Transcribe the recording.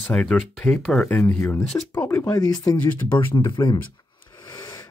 Side, there's paper in here, and this is probably why these things used to burst into flames.